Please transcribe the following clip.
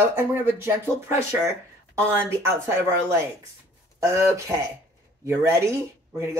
And we're gonna have a gentle pressure on the outside of our legs. Okay, you ready? We're gonna go.